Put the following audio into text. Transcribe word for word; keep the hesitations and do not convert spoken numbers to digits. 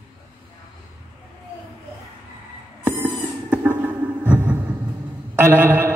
Ala.